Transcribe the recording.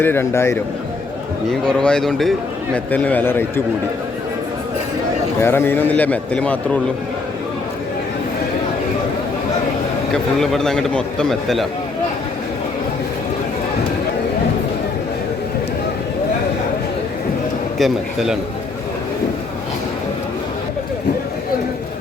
2000. മീൻ കുറവായതുകൊണ്ട് മെത്തലിന് വില റേറ്റ് കൂടി. വേറെ മീനൊന്നുമില്ല, മെത്തൽ മാത്രമേ ഉള്ളൂ. ഒക്കെ ഫുള്ള് ഇവിടെ നിന്ന് അങ്ങോട്ട് മൊത്തം മെത്തലാണ്. ഒക്കെ മെത്തലാണ്.